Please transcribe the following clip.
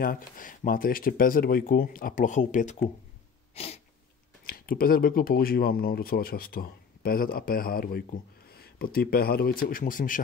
Máte ještě PZ2 a plochou pětku. Tu PZ2 používám, no, docela často. PZ a PH2. Po té PH2 už musím šahat.